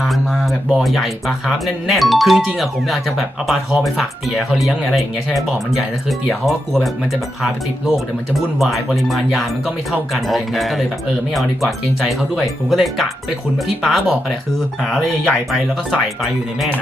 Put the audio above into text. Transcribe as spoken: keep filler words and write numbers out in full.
างมาแบบบ่อใหญ่ปลาคาร์ฟแน่นๆ คือจริงๆอ่ะผมอยากจะแบบเอาปลาทองไปฝากเตี่ยเขาเลี้ยงอะไรอย่างเงี้ยใช่ไหมบ่อมันใหญ่แต่คือเตี่ยเขาก็กลัวแบบมันจะแบบพาไปติดโรคเดี๋ยวมันจะวุ่นวายปริมาณยามันก็ไม่เท่ากันอะไรเงี้ยก็เลยแบบเออไม่เอาดีกว่าเกรงใจเขาด้วย ผมก็เลยกะไปขุนแบบที่ป้าบอกกันแหละคือ หาอะไรใหญ่ๆไปแล้วก็ใส่ไปอยู่ในแม่